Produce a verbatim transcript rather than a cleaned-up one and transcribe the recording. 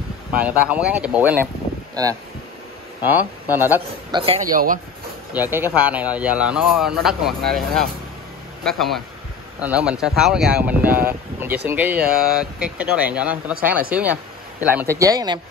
Mà người ta không có gắn cái chụp bụi anh em. Đây nè. Đó, nên là đất đất cát nó vô quá. Giờ cái cái pha này là giờ là nó nó đất không à, đây thấy không? Đất không à. Nên nữa mình sẽ tháo nó ra rồi mình mình vệ sinh cái cái cái chỗ đèn cho nó cho nó sáng lại xíu nha. Với lại mình sẽ chế anh em.